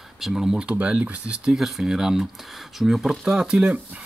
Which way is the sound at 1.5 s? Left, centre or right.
Centre.